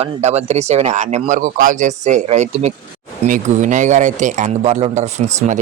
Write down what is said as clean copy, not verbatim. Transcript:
1337 ఆ నెంబర్కు కాల్ చేస్తే రైతు మీకు వినయ్ గారు అయితే అందుబాటులో ఉంటారు ఫ్రెండ్స్. మరి.